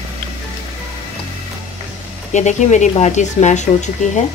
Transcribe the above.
ये देखिए मेरी भाजी स्मैश हो चुकी है।